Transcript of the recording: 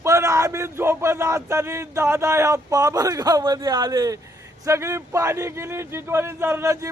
पण आम्ही झोपत असताना दादा या बाभळगाव मध्ये आले. सगळी पाणी गेली, टिटवाळी धरणाची.